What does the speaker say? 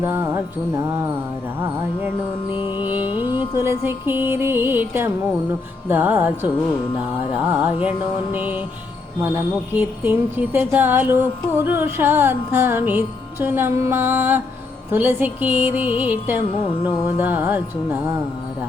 దాచు నారాయణుని, తులసి కిరీటమును దాచు నారాయణుని, మనము కీర్తించితే చాలు పురుషార్థమిచ్చునమ్మా. తులసి కిరీటమును దాచు.